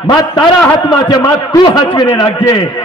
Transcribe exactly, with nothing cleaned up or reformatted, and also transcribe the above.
માં તારા હાથમાં છે, માં તું હાચવીને રાખજે.